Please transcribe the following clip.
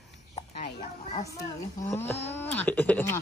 Ayang, makasih.